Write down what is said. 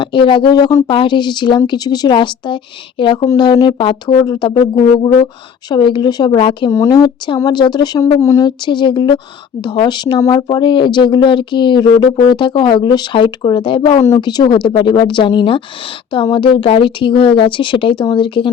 এর আগেও যখন পাহাড়ে এসেছিলাম, কিছু কিছু রাস্তায় এরকম ধরনের পাথর, তারপর গুঁড়ো গুঁড়ো সব এগুলো সব রাখে। মনে হচ্ছে, আমার যতটা সম্ভব মনে হচ্ছে যে এগুলো ধস নামার পরে যেগুলো আর কি রোডে পড়ে থাকে, হয় ওগুলো সাইড করে দেয় বা অন্য কিছু হতে পারে, বাট জানি না। তো আমাদের গাড়ি ঠিক হয়ে গেছে, সেটাই তোমাদেরকে এখানে।